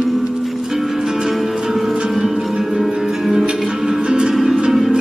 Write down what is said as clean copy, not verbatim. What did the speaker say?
(no speech)